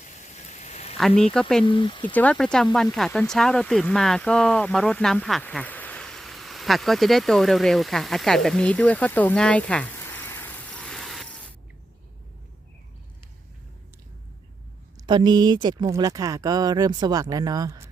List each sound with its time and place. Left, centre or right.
0.0 s a sound: left
0.9 s speech: centre
1.6 s speech: left
2.1 s speech: centre
14.9 s speech: centre